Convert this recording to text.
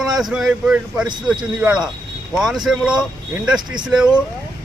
సర్వనాశనం అయిపోయే పరిస్థితి వచ్చింది. ఇవాళ కోనసీమలో ఇండస్ట్రీస్ లేవు.